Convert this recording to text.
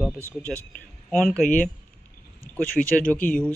तो आप इसको जस्ट ऑन करिए। कुछ फीचर जो कि यूज़।